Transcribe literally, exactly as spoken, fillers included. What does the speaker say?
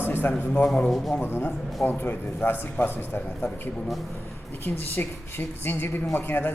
Basınçlarımızın normal olup olmadığını kontrol ediyoruz. Lastik basınçlarını tabii ki bunu. İkinci şık, şık zincirli bir makinede.